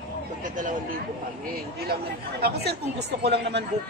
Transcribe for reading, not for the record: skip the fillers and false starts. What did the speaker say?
Magka 2,000 kami. Hindi lang naman. Ako sir, kung gusto ko lang naman buko.